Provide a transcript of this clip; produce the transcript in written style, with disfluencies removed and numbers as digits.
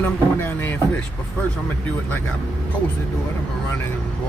I'm going down there and fish. But first, I'm gonna do it like I'm supposed to do it. I'm gonna run in and